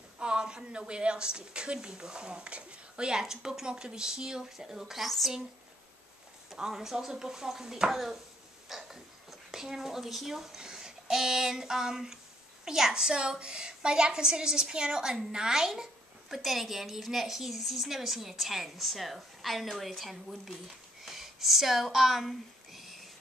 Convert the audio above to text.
I don't know where else it could be bookmarked. Oh yeah, it's bookmarked over here, that little craft thing. It's also bookmarked in the other panel over here. And yeah, so my dad considers this piano a 9, but then again, he's never seen a 10, so I don't know what a 10 would be. So,